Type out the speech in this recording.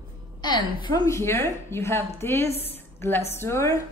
And from here you have this glass door.